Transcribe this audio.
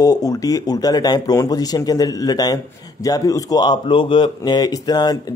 उल्टा लटाएं, prone position के अंदर लटाएं, या फिर उसको आप लोग इस तरह।